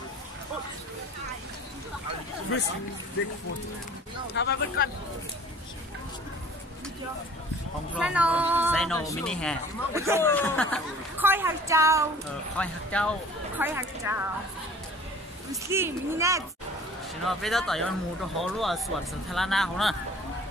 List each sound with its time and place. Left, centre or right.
4.3 s speech: left
7.9 s speech: centre
9.9 s speech: centre
10.2 s speech: centre
12.5 s speech: centre
15.5 s speech: centre